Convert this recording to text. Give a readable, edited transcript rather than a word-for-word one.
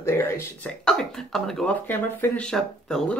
There, I should say. Okay, I'm going to go off camera, finish up the little